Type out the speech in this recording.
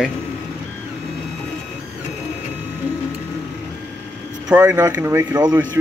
It's probably not going to make it all the way through.